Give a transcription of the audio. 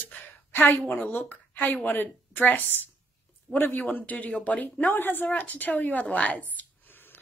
How you want to look, how you want to dress, whatever you want to do to your body. No one has the right to tell you otherwise.